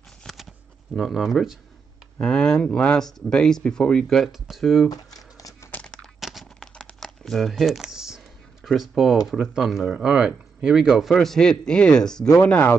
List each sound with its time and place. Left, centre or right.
0.2 s a sound: centre
0.9 s speech: centre
2.1 s speech: centre
4.2 s speech: centre
4.8 s typing: left
6.2 s crack: centre
7.0 s a sound: centre
8.6 s speech: centre
11.1 s speech: centre